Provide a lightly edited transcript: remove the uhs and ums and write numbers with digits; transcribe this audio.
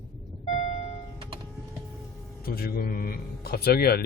또 지금 갑자기.